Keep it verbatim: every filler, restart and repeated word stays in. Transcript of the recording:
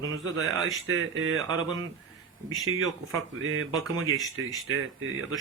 Da ya işte e, arabanın bir şey yok, ufak e, bakımı geçti işte e, ya da.